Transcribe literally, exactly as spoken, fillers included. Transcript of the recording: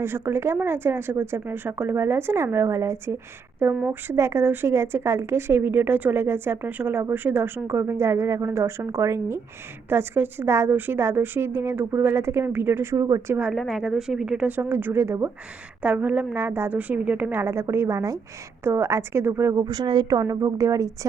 সকলে কেমন আছেন? আশা করছি আপনারা সকলে ভালো আছেন, আমরাও ভালো আছি। তো মোক্ষদা একাদশী গেছে কালকে, সেই ভিডিওটাও চলে গেছে, আপনারা সকলে অবশ্যই দর্শন করবেন যারা যারা এখনও দর্শন করেননি। তো আজকে হচ্ছে দ্বাদশী। দ্বাদশীর দিনে দুপুরবেলা থেকে আমি ভিডিওটা শুরু করছি। ভাবলাম একাদশী ভিডিওটার সঙ্গে জুড়ে দেবো, তারপর ভাবলাম না, দ্বাদশী ভিডিওটা আমি আলাদা করেই বানাই। তো আজকে দুপুরে গোপুসোনাদের একটু অন্নভোগ দেওয়ার ইচ্ছা।